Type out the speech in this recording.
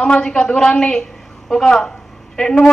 సామాజిక దూరాన్ని ఒక 2-3.